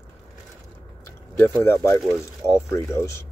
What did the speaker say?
Definitely that bite was all Fritos.